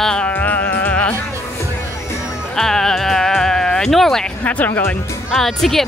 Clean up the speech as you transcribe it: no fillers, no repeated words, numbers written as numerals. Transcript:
Norway, that's what I'm going, to get